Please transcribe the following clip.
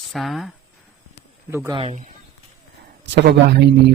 Sa lugar. Sa pabahay ni